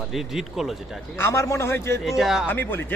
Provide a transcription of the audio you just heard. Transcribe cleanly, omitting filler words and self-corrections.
Writ করলো যেটা, ঠিক আছে? আমার মনে হয় যেহেতু আমি বলি।